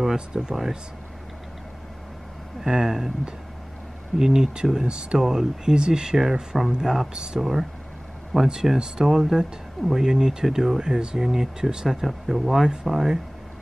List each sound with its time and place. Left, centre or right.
0.3 s speech: centre
2.6 s speech: centre
4.2 s speech: centre
8.7 s speech: centre